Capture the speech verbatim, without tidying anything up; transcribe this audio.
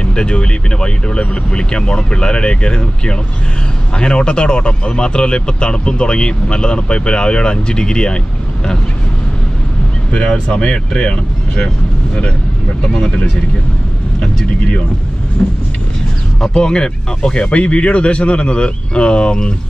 എന്റെ ജോലി, പിന്നെ വൈകിട്ട് ഇവിടെ വിളി- വിളിക്കാൻ പോകണം, പിള്ളേരെ ഡേ കെയർ നോക്കിയണം, അങ്ങനെ ഓട്ടത്തോടെ ഓട്ടം. അത് മാത്രമല്ല ഇപ്പോൾ തണുപ്പും തുടങ്ങി, നല്ല തണുപ്പായി. ഇപ്പോൾ രാവിലെ അവിടെ അഞ്ച് ഡിഗ്രി ആയി. ആ. ഇപ്പോൾ രാവിലെ സമയം എട്ടരയാണ്, പക്ഷേ ഇതുവരെ വെട്ടം വന്നിട്ടില്ല ശരിക്കും, അഞ്ച് ഡിഗ്രിയാണ്. അപ്പോൾ അങ്ങനെ ഓക്കെ. അപ്പോൾ ഈ വീഡിയോയുടെ ഉദ്ദേശം എന്ന് പറയുന്നത് ആം,